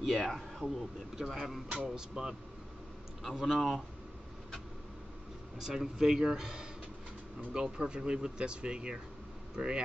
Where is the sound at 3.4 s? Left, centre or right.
Centre.